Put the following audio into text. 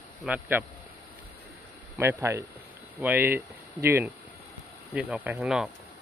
มัดกับ ไม้ไผ่ ไว้ยื่นออกไปข้างนอก